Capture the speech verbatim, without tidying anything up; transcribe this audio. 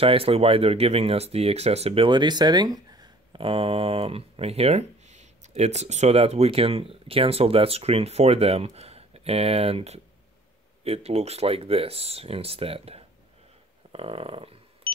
Precisely why they're giving us the accessibility setting um, right here. It's so that we can cancel that screen for them, and it looks like this instead. Um,